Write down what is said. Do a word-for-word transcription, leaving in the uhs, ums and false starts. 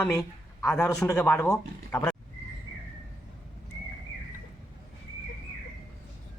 আমি আদা রসুনটাকে বাটবো, তারপরে।